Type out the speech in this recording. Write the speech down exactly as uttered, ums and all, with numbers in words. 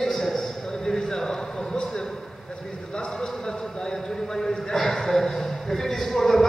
Makes sense. So if there is a waqf for Muslim, that means the last Muslim has to die and twenty-one years dead. If it is for the